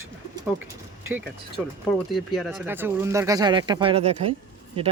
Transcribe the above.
ওকে, ঠিক আছে, চলো পরবর্তী যে পেয়ার আছে কাছে অরুণদার কাছে আর একটা পায়রা দেখাই। এটা।